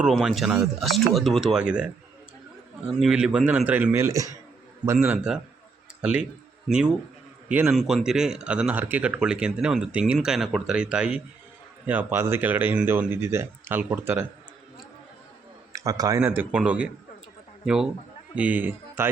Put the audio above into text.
ರೋಮಾಂಚನ ಆಗುತ್ತೆ, ಅಷ್ಟು ಅದ್ಭುತವಾಗಿದೆ. ನೀವು ಇಲ್ಲಿ ಬಂದ ನಂತರ, ಇಲ್ಲಿ ಮೇಲೆ ಬಂದ ನಂತರ ಅಲ್ಲಿ ನೀವು ಏನು ಅಂದ್ಕೊತೀರಿ ಅದನ್ನು ಹರಕೆ ಕಟ್ಕೊಳ್ಳಿಕ್ಕೆ ಅಂತಲೇ ಒಂದು ತೆಂಗಿನಕಾಯಿನ ಕೊಡ್ತಾರೆ. ಈ ತಾಯಿ ಪಾದದ ಕೆಳಗಡೆ ಹಿಂದೆ ಒಂದು ಇದಿದೆ, ಅಲ್ಲಿ ಕೊಡ್ತಾರೆ. ಆ ಕಾಯಿನ ತೆಕ್ಕೊಂಡೋಗಿ ನೀವು ಈ ತಾಯಿ.